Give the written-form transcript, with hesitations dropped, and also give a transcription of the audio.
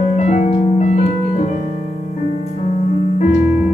Thank you, Lord.